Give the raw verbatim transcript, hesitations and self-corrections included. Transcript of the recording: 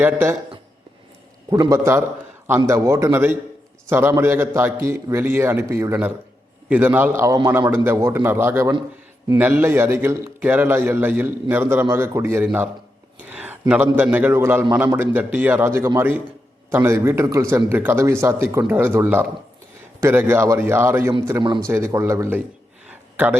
கேட்ட குடும்பத்தார் அந்த ஓட்டுநரை சரமாரியாக தாக்கி வெளியே அனுப்பியுள்ளனர். இதனால் அவமானமடைந்த ஓட்டுநர் ராகவன் நெல்லை அருகில் கேரளா எல்லையில் நிரந்தரமாக குடியேறினார். நடந்த நிகழ்வுகளால் மனமுடைந்த டி ஆர் ராஜகுமாரி தனது வீட்டிற்குள் சென்று கதவை சாத்திக் கொண்டு அழுதுள்ளார். பிறகு அவர் யாரையும் திருமணம் செய்து கொள்ளவில்லை. கடை.